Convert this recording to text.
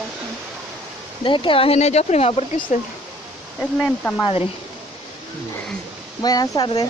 Deje que bajen ellos primero porque usted es lenta, madre. Buenas tardes.